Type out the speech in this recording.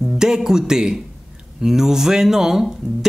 D'écouter. Nous venons.